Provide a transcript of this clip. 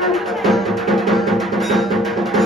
(no speech)